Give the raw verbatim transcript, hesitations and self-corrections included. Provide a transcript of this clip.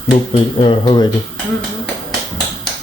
બપોર હવારે.